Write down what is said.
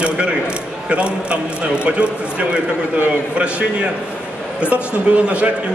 Горы. Когда он там, не знаю, упадет, сделает какое-то вращение, достаточно было нажать и